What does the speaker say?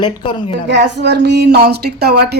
करून घेणार. गॅसवर मी नॉनस्टिक तवा.